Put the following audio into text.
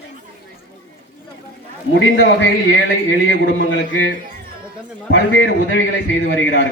முடிந்த வகையில் ஏழை எளிய குடும்பங்களுக்கு பல்வேறு உதவிகளை செய்து வருகிறார்கள்.